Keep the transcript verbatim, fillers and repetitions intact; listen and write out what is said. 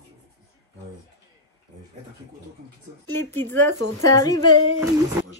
Ouais. Ouais, Eh, t'as pris quoi toi comme pizza? Les pizzas sont arrivées.